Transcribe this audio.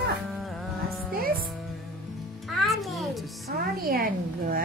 What's this? Onion. Onion. Good.